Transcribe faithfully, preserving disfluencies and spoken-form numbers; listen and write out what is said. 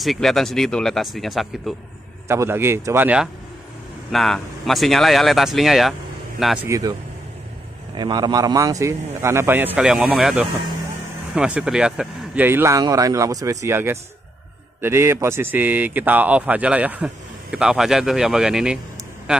Masih kelihatan sedikit tuh L E D aslinya sakit tuh. Cabut lagi, cobaan ya. Nah, masih nyala ya L E D aslinya ya. Nah, segitu. Emang remang-remang sih, karena banyak sekali yang ngomong ya tuh. Masih terlihat ya hilang orang ini lampu spesial guys. Jadi posisi kita off aja lah ya. Kita off aja tuh yang bagian ini. Nah.